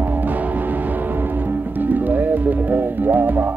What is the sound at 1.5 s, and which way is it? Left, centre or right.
Music, right.